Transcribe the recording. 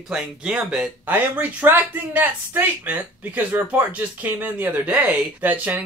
Playing Gambit. I am retracting that statement because a report just came in the other day that Channing